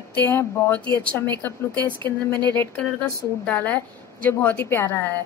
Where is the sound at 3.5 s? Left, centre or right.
Left.